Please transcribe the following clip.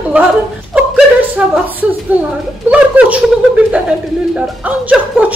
Bunların o qədər savadsızdılar. Bunlar qoçuluğu bir dənə bilirlər. Ancaq qoç.